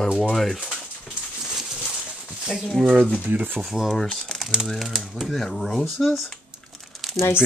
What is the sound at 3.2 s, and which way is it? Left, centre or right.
Speech, right.